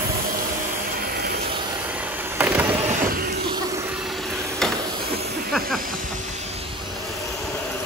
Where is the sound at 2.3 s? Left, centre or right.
Centre.